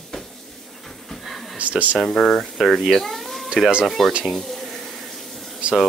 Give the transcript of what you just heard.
It's December 30th, 2014. So